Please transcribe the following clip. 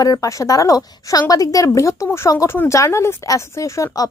পাশে দাঁড়ালো সাংবাদিকদের বৃহত্তম সংগঠন journalist association of.